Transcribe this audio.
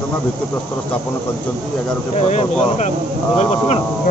ଭିତ୍ତିପ୍ରସ୍ତର ସ୍ଥାପନ କରିଛନ୍ତି। 11ଟି ପ୍ରକଳ୍ପ।